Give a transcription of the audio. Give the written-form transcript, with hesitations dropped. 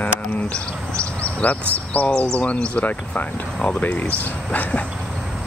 And that's all the ones that I could find, all the babies.